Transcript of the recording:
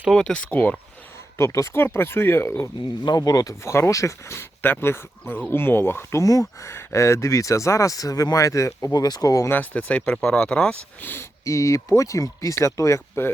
Використовувати скор. Тобто скор працює наоборот в хороших теплих умовах. Тому дивіться, зараз ви маєте обов'язково внести цей препарат раз. І потім, після того, як